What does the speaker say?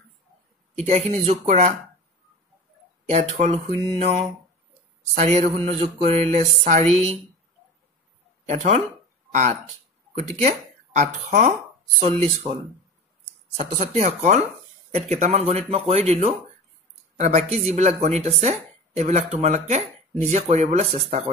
এতিয়া এইখিনি যোগ কৰা। ইয়াত হ'ল 0, 4 আৰু 0 যোগ কৰিলে 4, ইয়াত হ'ল 8, গতিকে 840 হ'ল। ছাত্ৰ ছাত্ৰীসকল, ইয়াত কেইটামান গণিত মই কৰি দিলো আৰু বাকী যিবিলাক গণিত আছে এইবিলাক তোমালোকে নিজে কৰিবলৈ চেষ্টা কৰা।